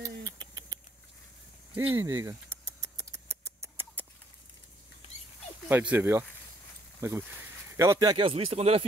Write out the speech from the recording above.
Ih, nega. Aí pra você ver, ó. Ela tem aqui as listas quando ela é